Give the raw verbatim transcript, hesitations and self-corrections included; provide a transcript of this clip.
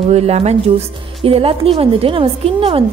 Lemon juice இது எல்லாத்துலேயும் வந்துட்டு நம்ம ஸ்கின்னை வந்து.